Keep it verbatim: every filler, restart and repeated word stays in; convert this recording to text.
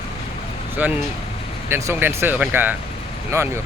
ส่วนแดนซงแดนเซอร์เพิ่นก็นอนอยู่.